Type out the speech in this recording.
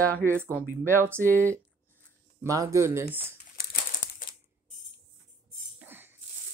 Down here, it's going to be melted. My goodness.